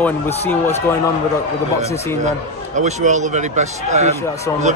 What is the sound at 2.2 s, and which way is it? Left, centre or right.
A man's voice, right.